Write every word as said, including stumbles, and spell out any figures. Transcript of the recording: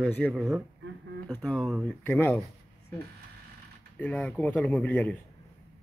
Decía el profesor, ha estado quemado. Sí. La- ¿Cómo están los mobiliarios?